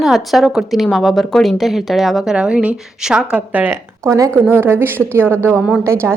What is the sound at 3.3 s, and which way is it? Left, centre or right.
Speech, right.